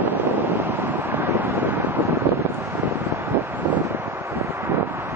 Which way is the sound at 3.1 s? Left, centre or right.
Right.